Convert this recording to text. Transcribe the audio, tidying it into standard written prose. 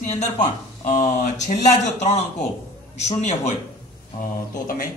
અંદર પણ છેલ્લા જો ત્રણ અંકો શૂન્ય હોય તો તમે.